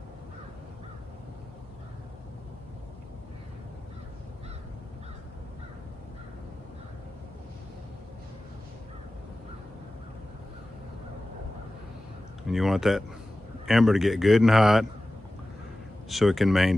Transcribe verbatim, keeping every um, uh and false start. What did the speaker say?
And you want that ember to get good and hot so it can maintain.